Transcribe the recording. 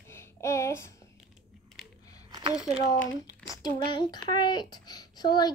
is this little student card. So like.